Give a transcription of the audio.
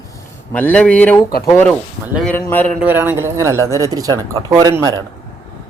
മല്ലവീരവും കഠോരവും. മല്ലവീരന്മാർ രണ്ടുപേരാണെങ്കിൽ അങ്ങനല്ല, നേരെ തിരിച്ചാണ്, കഠോരന്മാരാണ്.